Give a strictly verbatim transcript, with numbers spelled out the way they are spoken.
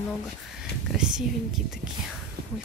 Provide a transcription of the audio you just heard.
Много. Красивенькие такие. Ой.